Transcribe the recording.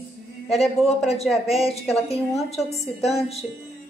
Ela é boa para diabética, ela tem um antioxidante.